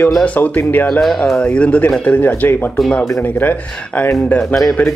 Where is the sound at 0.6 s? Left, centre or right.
Left.